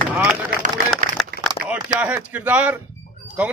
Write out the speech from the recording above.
आज अगर पूरे और क्या है किरदार।